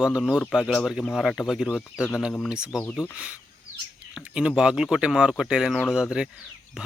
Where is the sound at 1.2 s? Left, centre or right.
Centre.